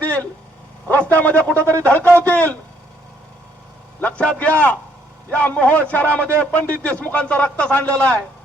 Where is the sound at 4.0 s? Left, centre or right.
Centre.